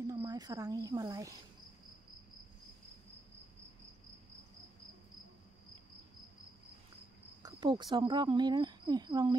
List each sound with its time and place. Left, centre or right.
0.0 s speech: centre
7.4 s speech: centre